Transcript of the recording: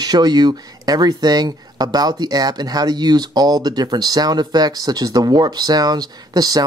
Show you everything about the app and how to use all the different sound effects, such as the warp sounds, the sound.